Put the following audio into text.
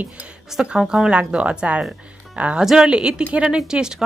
कस्तो खाउँ खाउँ लाग्दो अचार। हजुरहरूले यतिखेर नै टेस्ट।